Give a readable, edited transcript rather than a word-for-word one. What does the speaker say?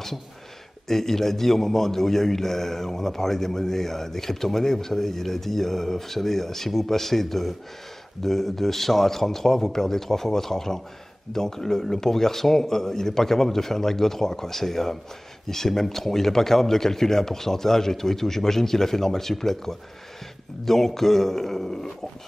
Et il a dit au moment où il y a eu, on a parlé des monnaies, des crypto-monnaies, vous savez, il a dit, vous savez, si vous passez de 100 à 33, vous perdez trois fois votre argent. Donc le pauvre garçon, il n'est pas capable de faire une règle de 3, quoi. Il s'est même trompé, il n'est pas capable de calculer un pourcentage et tout et tout. J'imagine qu'il a fait Normale Sup lettres, quoi. Donc,